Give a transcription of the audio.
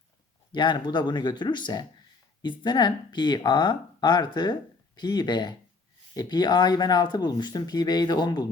Yani bu da bunu götürürse istenen pi A artı pi B. Pi A'yı ben 6 bulmuştum. Pi B'yi de 10 bulmuştum.